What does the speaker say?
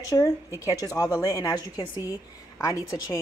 It catches all the lint, and as you can see, I need to change.